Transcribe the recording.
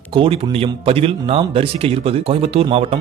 கோடி புண்ணியம் பதிவில் நாம் தரிசிக்க இருப்பது கோயம்புத்தூர் மாவட்டம்.